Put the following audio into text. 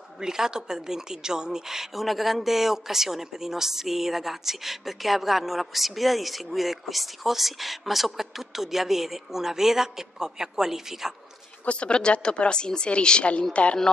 Pubblicato per 20 giorni. È una grande occasione per i nostri ragazzi perché avranno la possibilità di seguire questi corsi, ma soprattutto di avere una vera e propria qualifica. Questo progetto però si inserisce all'interno